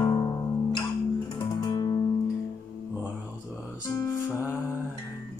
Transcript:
World was on fire.